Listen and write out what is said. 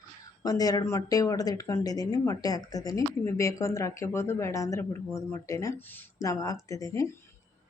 ಒಂದೆರಡು ಮೊಟ್ಟೆ ಒಡೆದು ಇಟ್ಕೊಂಡಿದ್ದೀನಿ, ಮೊಟ್ಟೆ ಹಾಕ್ತಾಯಿದ್ದೀನಿ. ನಿಮಗೆ ಬೇಕು ಅಂದ್ರೆ ಹಾಕ್ಕೋಬೋದು, ಬೇಡ ಅಂದರೆ ಬಿಡ್ಬೋದು. ಮೊಟ್ಟೆನ ನಾವು ಹಾಕ್ತಿದ್ದೀನಿ.